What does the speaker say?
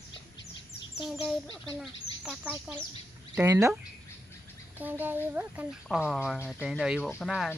ᱛᱮᱦᱮᱧ ᱫᱚ ᱟᱹᱭᱩᱵᱚᱜ ᱠᱟᱱᱟ, ᱜᱟᱯᱟ ᱪᱟᱞᱟᱜ᱾ ᱛᱮᱦᱮᱧ ᱫᱚ? ᱛᱮᱦᱮᱧ ᱫᱚ ᱟᱹᱭᱩᱵᱚᱜ ᱠᱟᱱᱟ᱾ ᱚ, ᱛᱮᱦᱮᱧ ᱫᱚ ᱟᱹᱭᱩᱵᱚᱜ ᱠᱟᱱᱟ᱾